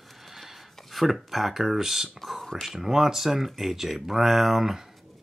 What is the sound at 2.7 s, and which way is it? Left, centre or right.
Speech, centre.